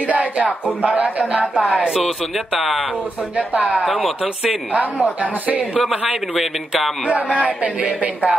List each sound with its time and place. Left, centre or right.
0.0 s a sound: right
0.8 s speech: right
2.3 s speech: centre
3.3 s speech: right
7.1 s speech: right